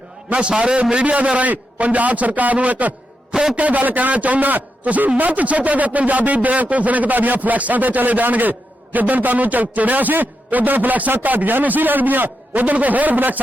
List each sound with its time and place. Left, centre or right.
0.3 s a man's voice: right